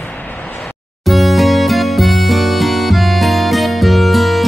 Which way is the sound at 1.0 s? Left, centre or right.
Centre.